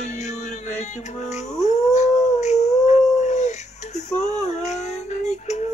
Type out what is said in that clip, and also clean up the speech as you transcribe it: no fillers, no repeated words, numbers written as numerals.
You to make a move before I make a move.